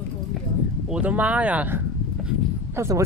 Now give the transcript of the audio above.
我的妈呀！他怎么？